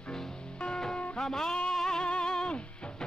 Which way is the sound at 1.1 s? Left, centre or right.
Centre.